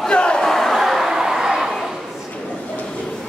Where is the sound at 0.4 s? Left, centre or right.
Centre.